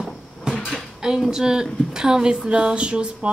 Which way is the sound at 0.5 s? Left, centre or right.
Centre.